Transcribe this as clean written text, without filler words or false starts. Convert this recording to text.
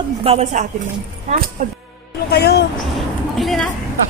Bawal sa atin, ma'am. Ha? Pag kayo. Huli na.